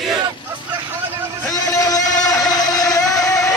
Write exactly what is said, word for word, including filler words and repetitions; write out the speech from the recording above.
أصلح حال المسلمين.